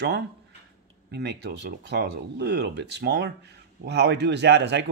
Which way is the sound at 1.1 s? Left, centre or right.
Right.